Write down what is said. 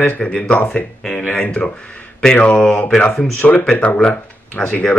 Que el viento hace en la intro. Pero hace un sol espectacular. Así que.